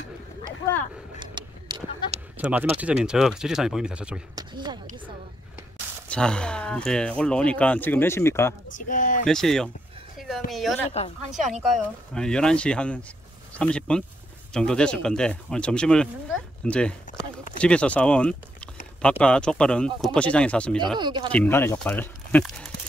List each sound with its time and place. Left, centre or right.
1.2 s a sound: centre
2.3 s speech: centre
4.4 s speech: centre
6.0 s speech: centre
8.7 s speech: left
9.2 s speech: centre
10.1 s a sound: centre
10.5 s speech: centre
21.0 s speech: centre
21.3 s speech: centre